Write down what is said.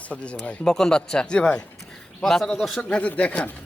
দিছে ভাই। বকন বাচ্চা। জি ভাই, বাচ্চাটা দর্শক ভাইদের দেখান।